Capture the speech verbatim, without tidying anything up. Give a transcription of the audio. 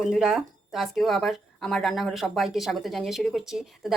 বন্ধুরা, তো আজকেও আবার আমার রান্নাঘরে সবাইকে স্বাগত জানিয়ে শুরু করছি। তো।